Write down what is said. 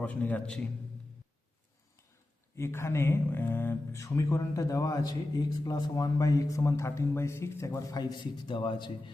প্রশ্নে যাচ্ছি। এখানে সমীকরণটা দেওয়া আছে x plus 1 by x সমান 13/6, একবার 5 6 দেওয়া আছে।